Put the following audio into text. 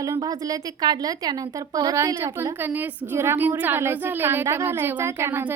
घालून भाजलं, ते काढलं. त्यानंतर परत तेल घातलं, जिरा मोहरी घालायची, कांदा घालायचा, त्यानंतर.